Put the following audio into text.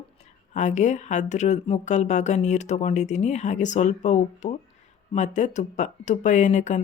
ಹಾಗೆ ಅದ್ರ ಮುಕ್ಕಾಲು ಭಾಗ ನೀರು ತೊಗೊಂಡಿದ್ದೀನಿ. ಹಾಗೆ ಸ್ವಲ್ಪ ಉಪ್ಪು ಮತ್ತು ತುಪ್ಪ. ತುಪ್ಪ ಏನಕ್ಕಂದರೆ.